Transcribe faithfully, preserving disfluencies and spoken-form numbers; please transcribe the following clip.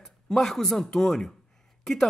Marcos Antônio, que